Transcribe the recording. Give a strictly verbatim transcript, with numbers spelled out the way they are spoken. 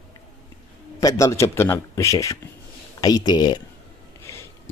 పెద్దలు చెప్తున్న విశేషం. అయితే.